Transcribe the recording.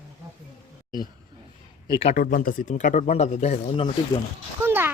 এই কাটট বানতাছি, তুমি কাটট বান্ডাতে দেখে অন্য টিপ দিও না। কোনটা?